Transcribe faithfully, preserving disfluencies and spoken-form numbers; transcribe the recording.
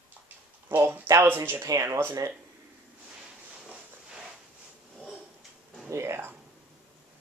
Well, that was in Japan, wasn't it? Yeah.